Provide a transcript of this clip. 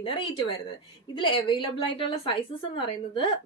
Rate വരുന്നത്. ഇതിൽ available ആയിട്ടുള്ള സൈസസ് എന്ന് പറയുന്നത്